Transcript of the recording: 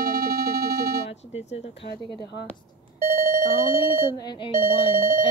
This is watch. This is the card the host. Only and everyone.